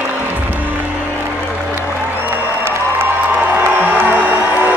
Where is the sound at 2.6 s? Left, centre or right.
Right.